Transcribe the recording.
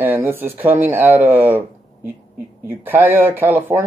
And this is coming out of Ukiah, California.